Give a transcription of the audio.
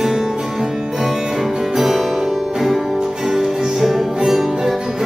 ฉันนั้น